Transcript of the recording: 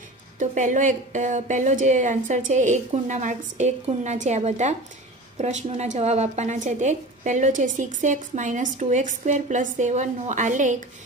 તો પહેલો જે આન્સર છે, એક ગુણના માર્ક્સ, એક ગુણના છે. આ બધા પ્રશ્નોના જવાબ આપવાના છે. તે પહેલો છે 6x minus 2x square plus 7નો આલેખ.